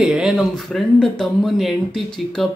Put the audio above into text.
ನಮ್ಮ ಫ್ರೆಂಡ್ ತಮ್ಮನ ಹೆಂಡತಿ ಚಿಕ್ಕಪ್ಪ.